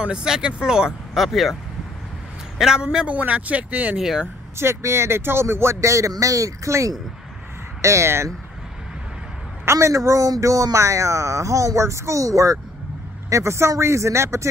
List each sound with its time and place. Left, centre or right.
0.0 s speech: centre
2.6 s speech: centre
3.1 s speech: right
4.6 s a man's voice: right
7.8 s a man's voice: right
9.7 s speech: right
13.3 s a man's voice: right